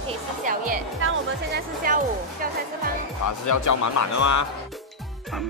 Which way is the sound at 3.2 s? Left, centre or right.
Left.